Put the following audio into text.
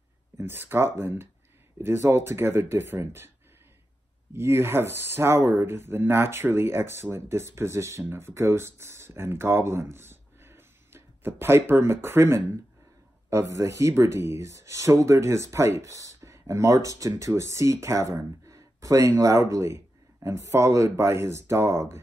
In Scotland, it is altogether different. You have soured the naturally excellent disposition of ghosts and goblins. The Piper MacCrimmon of the Hebrides shouldered his pipes and marched into a sea cavern, playing loudly and followed by his dog.